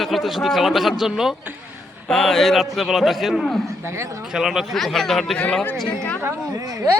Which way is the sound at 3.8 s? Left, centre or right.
Right.